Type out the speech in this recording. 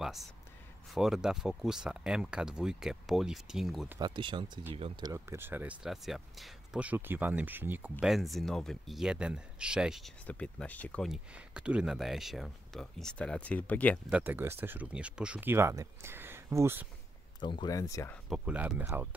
Was Forda Focusa MK2 po liftingu, 2009 rok, pierwsza rejestracja, w poszukiwanym silniku benzynowym 1.6 115 koni, który nadaje się do instalacji LPG, dlatego jest też również poszukiwany. Wóz, konkurencja popularnych aut.